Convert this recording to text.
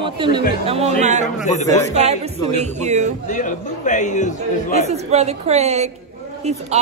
I want my subscribers to meet you. Yeah, the book value is like. This is Brother Craig. He's